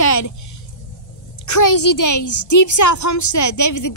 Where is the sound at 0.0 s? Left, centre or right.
Left.